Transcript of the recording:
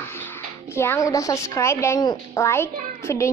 Yang udah subscribe dan like video.